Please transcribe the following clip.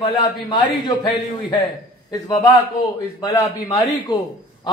बला बीमारी जो फैली हुई है, इस वबा को, इस बला बीमारी को।